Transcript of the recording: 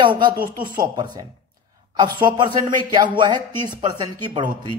होगा दोस्तों 100%। अब 100% में क्या हुआ है, 30% की बढ़ोतरी।